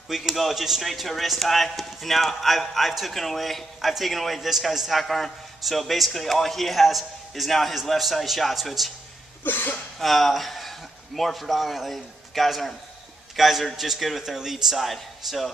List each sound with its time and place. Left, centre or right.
0.1 s a man's voice: centre
9.4 s a sound: left
9.9 s a man's voice: centre